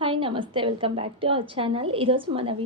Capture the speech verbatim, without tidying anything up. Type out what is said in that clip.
Hi, నమస్తే, welcome back to our channel. ఈరోజు మన.